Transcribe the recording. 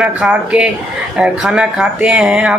खा के खाना खाते हैं।